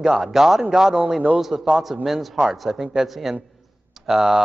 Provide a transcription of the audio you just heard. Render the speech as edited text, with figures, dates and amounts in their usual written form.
God. God and God only knows the thoughts of men's hearts. I think that's in